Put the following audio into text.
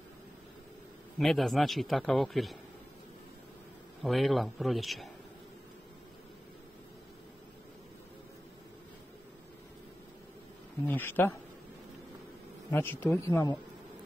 Meda znači takav okvir legla u proljeće. Ništa. Znači tu imamo